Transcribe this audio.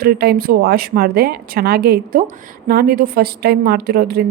3 times wash ಮಾಡಿದೆ, ಚೆನ್ನಾಗೇ ಇತ್ತು. ನಾನಿದು ಫಸ್ಟ್ ಟೈಮ್ ಮಾಡ್ತಿರೋದ್ರಿಂದ.